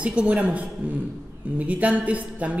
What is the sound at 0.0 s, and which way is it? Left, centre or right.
A woman's voice, centre.